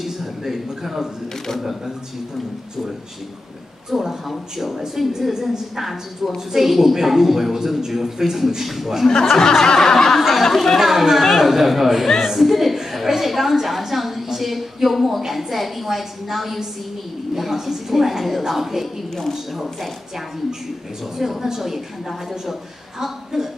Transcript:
其实很累，你们看到只是很短短，但是其实他们做的很辛苦的。做了好久哎，所以你这个真的是大制作。所以如果没有入围，我真的觉得非常的奇怪。有听到吗？开玩笑，开玩笑。是，而且刚刚讲的像是一些幽默感，在另外一集《Now You See Me》里面，其实突然觉得到可以运用的时候再加进去。没错。所以我那时候也看到，他就说，好，那个。